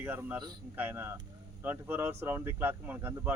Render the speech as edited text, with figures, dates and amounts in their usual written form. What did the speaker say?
గారు ఉన్నారు. ఇంకా ఆయన 24 hours round the clock మనకు అందుబాటులో.